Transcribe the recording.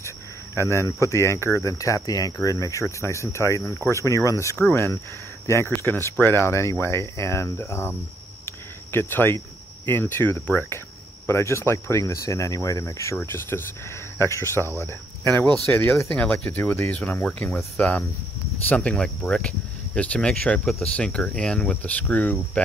And then put the anchor, then tap the anchor in, make sure it's nice and tight. And of course, when you run the screw in, the anchor's going to spread out anyway and get tight into the brick. But I just like putting this in anyway to make sure it just is extra solid. And I will say the other thing I like to do with these when I'm working with something like brick is to make sure I put the sinker in with the screw back.